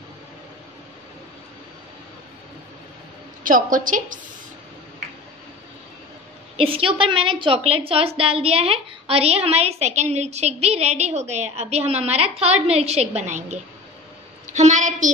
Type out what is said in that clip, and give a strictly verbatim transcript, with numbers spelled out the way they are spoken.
Choco chips. इसके ऊपर मैंने चॉकलेट सॉस डाल दिया है और ये हमारी second milk shake भी रेडी हो गई है। अभी हम हमारा third milk shake बनाएंगे। हमारा।